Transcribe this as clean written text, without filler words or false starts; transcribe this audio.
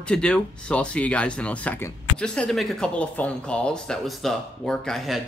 To do, so I'll see you guys in a second. Just had to make a couple of phone calls. That was the work I had.